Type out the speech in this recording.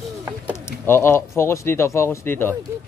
Oo, focus dito, focus dito.